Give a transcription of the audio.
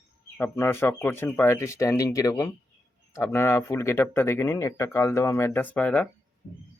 আপনারা শখ করছেন পায়রাটির স্ট্যান্ডিং কীরকম, আপনারা ফুল গেট আপটা দেখে নিন। একটা কাল দেওয়া ম্যাড্রাস পায়রা।